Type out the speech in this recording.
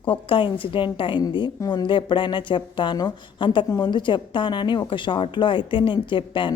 కుక్క ఇన్సిడెంట్ అయింది. ముందు ఎప్పుడైనా చెప్తాను, అంతకుముందు చెప్తానని ఒక షార్ట్లో అయితే నేను చెప్పాను.